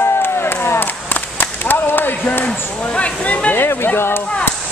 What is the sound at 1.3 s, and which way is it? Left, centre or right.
Whip, left.